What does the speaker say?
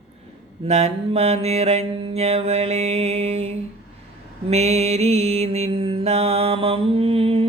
നന്മ നിറഞ്ഞവളേ മേരി നിന്നാമം.